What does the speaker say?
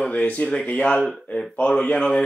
De decir de que ya Paolo ya no debe